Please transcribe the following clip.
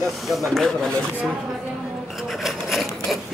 Regarde ma mère, ça va.